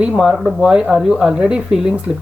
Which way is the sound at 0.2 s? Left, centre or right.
Centre.